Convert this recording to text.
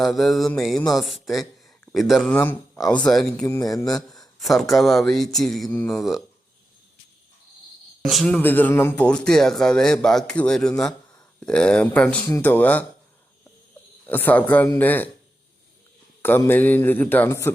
അതായത് മെയ് മാസത്തെ വിതരണം അവസാനിക്കും എന്ന് സർക്കാർ അറിയിച്ചിരിക്കുന്നത്. പെൻഷൻ വിതരണം പൂർത്തിയാക്കാതെ ബാക്കി വരുന്ന പെൻഷൻ തുക സർക്കാരിന്റെ കമ്പനിയിലേക്ക് ട്രാൻസ്ഫർ.